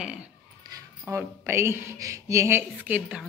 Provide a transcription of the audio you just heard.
और भाई ये है इसके दांत।